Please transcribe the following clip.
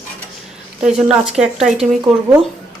তো এই জন্য আজকে একটা আইটেমই করব।